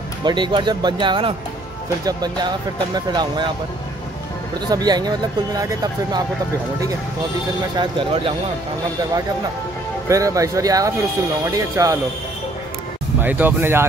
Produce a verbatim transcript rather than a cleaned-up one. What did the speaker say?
But एक बार जब बन जाएगा ना, फिर जब बन जाएगा फिर तब मैं फिर आऊँगा यहाँ पर, फिर तो सभी आएंगे मतलब कुल मिला के, तब फिर मैं आपको तब दिखाऊंगा, ठीक है। तो अभी फिर मैं शायद घर वर जाऊँगा, काम वाम करवा के अपना, फिर महेश्वरी आएगा फिर उससे मिलाऊंगा, ठीक है। चलो भाई तो अपने जा।